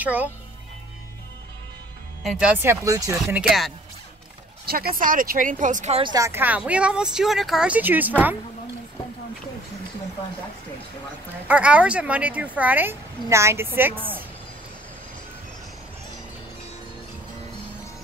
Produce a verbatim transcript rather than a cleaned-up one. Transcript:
Control. And it does have Bluetooth. And again, check us out at trading post cars dot com. We have almost two hundred cars to choose from. Our hours are Monday through Friday, nine to six.